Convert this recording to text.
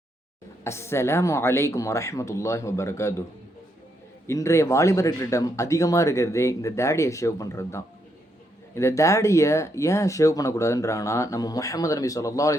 அஸ்ஸலாமு அலைக்கும் வரஹ்மத்துல்லாஹி வபரகாத்துஹு. இன்றைய வாலிபர்களிடம் அதிகமாக இருக்கிறதே இந்த தாடியை ஷேவ் பண்ணுறது தான். இந்த தாடியை ஏன் ஷேவ் பண்ணக்கூடாதுன்றாங்கன்னா, நம்ம முஹம்மது நபி ஸல்லல்லாஹு அலைஹி.